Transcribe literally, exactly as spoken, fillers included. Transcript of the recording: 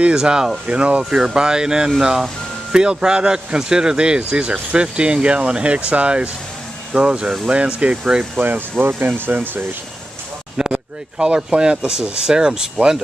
These out. You know, if you're buying in uh, field product, consider these. These are fifteen gallon Hick size. Those are landscape grade plants looking sensational. Another great color plant. This is a Sarum Splendid.